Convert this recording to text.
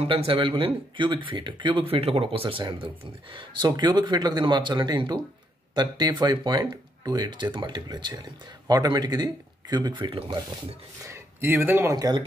Sometimes available in cubic feet. Cubic ఫీట్లో కూడా ఒక్కోసారి sand దొరుకుతుంది. సో క్యూబిక్ ఫీట్లోకి దీన్ని మార్చాలంటే ఇంటూ 35.28 చేత మల్టిప్లై చేయాలి. ఆటోమేటిక్ ఇది క్యూబిక్ ఫీట్లోకి మారిపోతుంది. ఈ విధంగా మనం క్యాలిక్యులేట్.